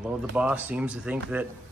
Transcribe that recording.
Although the boss seems to think that